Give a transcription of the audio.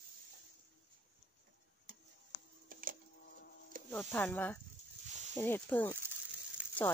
รถผ่านมา เห็นเห็ดผึ้ง